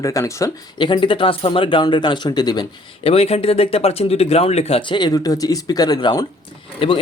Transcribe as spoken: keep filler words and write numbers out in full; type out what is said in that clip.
Connection, এখানটিতে transformer গ্রাউন্ডের কানেকশনটি দিবেন। এবং এখানটিতে দেখতে পাচ্ছেন দুটি গ্রাউন্ড লেখা আছে, এই দুটি হচ্ছে স্পিকারের গ্রাউন্ড। এবং।